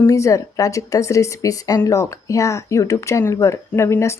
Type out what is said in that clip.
तुम्ही जर Prajakta's recipes and vlog ह्या यूट्यूब चॅनलवर नवीन असणार.